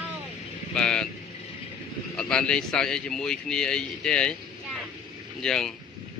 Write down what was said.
បាទអត់បានលេងសើចអីជាមួយគ្នាអីទេអី ចា អញ្ចឹង។